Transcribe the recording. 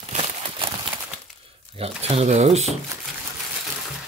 I got 10 of those.